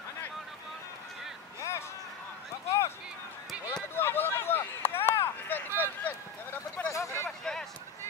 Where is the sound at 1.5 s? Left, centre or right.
Left.